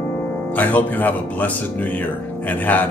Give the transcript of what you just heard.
I hope you have a blessed new year and had